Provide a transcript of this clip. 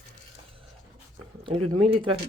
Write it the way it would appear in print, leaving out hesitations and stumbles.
Людмилі.